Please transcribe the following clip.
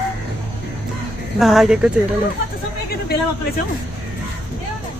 भागेको चाहिँ हेर न। बेला भएको रहेछ हौ।